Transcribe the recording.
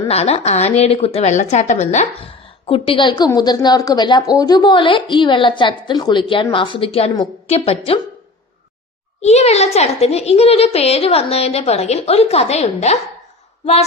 ഒന്നാണ് ആനയടിക്കുത്ത് വെള്ളച്ചാട്ടമെന്ന്. കുട്ടികൾക്കും മുതിർന്നവർക്കുമെല്ലാം ഒരുപോലെ ഈ വെള്ളച്ചാട്ടത്തിൽ കുളിക്കാനും ആസ്വദിക്കാനും ഒക്കെ പറ്റും. ഈ വെള്ളച്ചാട്ടത്തിന് ഇങ്ങനൊരു പേര് വന്നതിന്റെ പിറകിൽ ഒരു കഥയുണ്ട്.